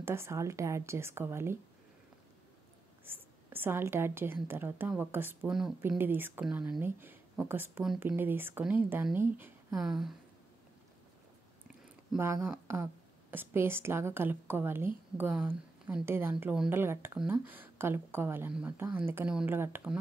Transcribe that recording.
Salt add చేసుకోవాలి. Salt add చేసిన తర్వాత ఒక స్పూను పిండి తీసుకున్నానండి. ఒక స్పూన్ పిండి తీసుకొని దాన్ని బాగా పేస్ట్ లాగా కలుపుకోవాలి. అంటే దాంట్లో ఉండలు కట్టకుండా కలుపుకోవాలన్నమాట. అందుకని ఉండలు కట్టకుండా.